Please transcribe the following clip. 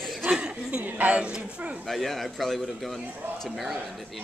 As you proved. Yeah, I probably would have gone to Maryland.